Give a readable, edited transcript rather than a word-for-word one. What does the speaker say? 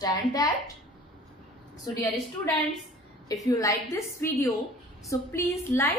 Understand that? So dear students, if you like this video, so please like.